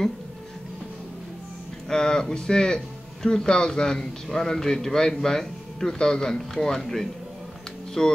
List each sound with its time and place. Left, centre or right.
1.9 s speech: centre